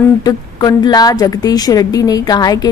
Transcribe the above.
कुंडला जगदीश रेड्डी ने कहा है कि।